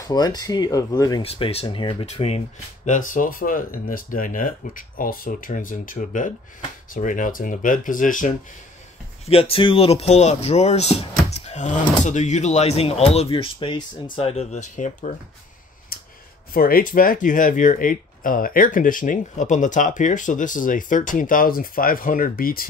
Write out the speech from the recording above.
Plenty of living space in here between that sofa and this dinette, which also turns into a bed. So right now it's in the bed position. You've got two little pull-out drawers. So they're utilizing all of your space inside of this camper. For HVAC, you have your air conditioning up on the top here. So this is a 13,500 BTU.